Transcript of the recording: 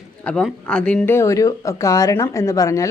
അപ്പം അതിന്റെ ഒരു കാരണം എന്ന് പറഞ്ഞാൽ.